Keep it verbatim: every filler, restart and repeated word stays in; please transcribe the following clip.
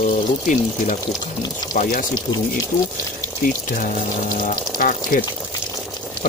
Rutin dilakukan supaya si burung itu tidak kaget.